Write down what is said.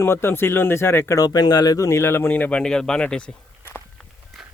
మొత్తం సీల్ ఉంది సార్, ఎక్కడ ఓపెన్ కాలేదు. నీళ్ళలో మునిగిన బండి కాదు. బానటేసి.